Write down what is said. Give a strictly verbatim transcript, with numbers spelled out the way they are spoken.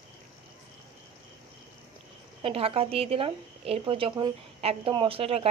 ঢাকা দিয়ে দিলাম। এরপর যখন একদম মশলাটা